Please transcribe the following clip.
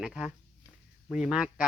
นะคะ มื้อนี้มาไก